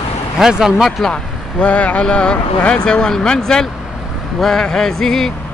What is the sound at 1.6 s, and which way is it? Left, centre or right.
Speech, left.